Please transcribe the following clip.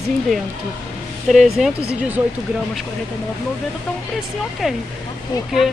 Dentro, 318 gramas, R$ 49,90, tá um precinho ok, porque